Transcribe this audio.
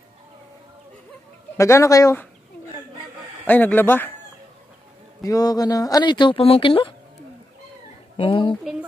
Nagano kayo? Ay, naglaba. Yo ka na. Ano ito? Pamangkin mo? Oh.